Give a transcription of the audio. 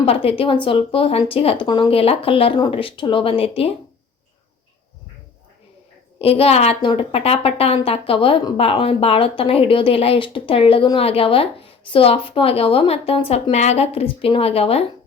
ಬರ್ತೈತಿ. ಒಂದು ಸ್ವಲ್ಪ ಹಂಚಿಗೆ ಹತ್ಕೊಂಡಂಗೆಲ್ಲ. ಕಲರ್ ನೋಡ್ರಿ ಎಷ್ಟು ಚಲೋ ಬಂದೈತಿ. ಈಗ ಆತು ನೋಡ್ರಿ, ಪಟ ಪಟ ಅಂತ ಆಕ್ಕವ. ಭಾಳ ಹೊತ್ತನ ಹಿಡಿಯೋದಿಲ್ಲ. ಎಷ್ಟು ತೆಳ್ಳಗೂ ಆಗ್ಯಾವ, ಸಾಫ್ಟು ಆಗ್ಯಾವ ಮತ್ತು ಒಂದು ಸ್ವಲ್ಪ ಮ್ಯಾಗ ಕ್ರಿಸ್ಪಿನೂ ಆಗ್ಯಾವ.